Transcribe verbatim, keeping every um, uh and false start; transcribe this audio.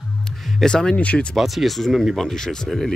Այս ամեն ինչից բացի ես ուզում եմ մի բան հիշեցնել, էլի։